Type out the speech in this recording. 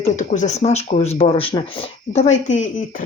Таку засмажку з борошна, давайте і